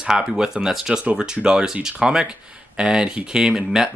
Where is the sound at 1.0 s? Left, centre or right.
Right.